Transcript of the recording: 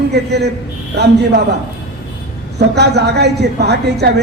घेतलेले रामजी बाबा स्वतः जागायचे पहाटेच्या वेळी.